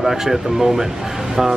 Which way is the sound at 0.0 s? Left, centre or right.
Centre.